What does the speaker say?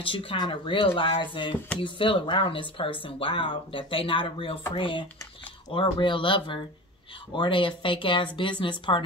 You kind of realizing you feel around this person, wow, that they not a real friend or a real lover, or they a fake ass business partner.